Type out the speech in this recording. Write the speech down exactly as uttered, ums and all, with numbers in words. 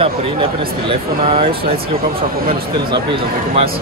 Πριν έπαιρνες τηλέφωνα, ήσουν έτσι λίγο κάπως αγχωμένος, θέλεις να πεις, να δοκιμάσεις.